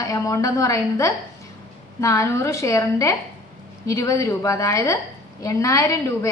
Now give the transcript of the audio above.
Amount എന്ന് പറയുന്നത് 400 ഷെയറിന്റെ 20 രൂപ, അതായത് 8,000 രൂപ.